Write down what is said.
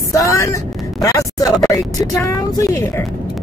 sun, but I celebrate 2 times a year.